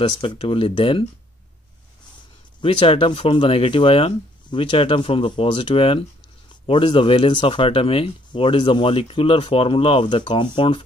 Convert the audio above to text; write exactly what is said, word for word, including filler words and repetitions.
Respectively, then which atom form the negative ion, which atom form the positive ion, what is the valence of atom A, what is the molecular formula of the compound.